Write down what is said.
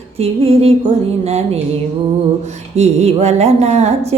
తివిరి కొనిన నీవు ఈ వలన.